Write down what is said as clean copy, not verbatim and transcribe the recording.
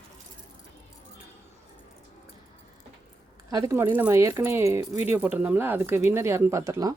அதுக்கு முன்னாடி நம்ம ஏற்கனவே வீடியோ போட்டிருந்தோம்ல, அதுக்கு வின்னர் யாருன்னு பார்த்துடலாம்.